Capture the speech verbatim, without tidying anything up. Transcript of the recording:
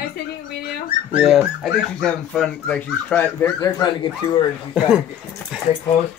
Are you taking video? Yeah. I think she's having fun. Like she's trying, they're, they're trying to get to her, and she's trying to get, get close.